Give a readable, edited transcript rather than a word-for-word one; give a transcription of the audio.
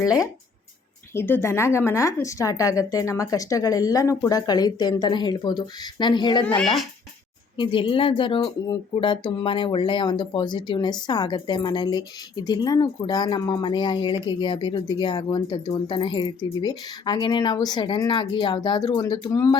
ಒಳ್ಳೆಯ ಇದು ಧನಾಗಮನ ಸ್ಟಾರ್ಟ್ ಆಗುತ್ತೆ, ನಮ್ಮ ಕಷ್ಟಗಳೆಲ್ಲನೂ ಕೂಡ ಕಳೆಯುತ್ತೆ ಅಂತಲೇ ಹೇಳ್ಬೋದು. ನಾನು ಹೇಳದ್ನಲ್ಲ, ಇದೆಲ್ಲದರೂ ಕೂಡ ತುಂಬಾ ಒಳ್ಳೆಯ ಒಂದು ಪಾಸಿಟಿವ್ನೆಸ್ ಆಗುತ್ತೆ ಮನೆಯಲ್ಲಿ. ಇದೆಲ್ಲನೂ ಕೂಡ ನಮ್ಮ ಮನೆಯ ಏಳಿಗೆಗೆ, ಅಭಿವೃದ್ಧಿಗೆ ಆಗುವಂಥದ್ದು ಅಂತಲೇ ಹೇಳ್ತಿದ್ದೀವಿ. ಹಾಗೆಯೇ ನಾವು ಸಡನ್ನಾಗಿ ಯಾವುದಾದ್ರೂ ಒಂದು ತುಂಬ.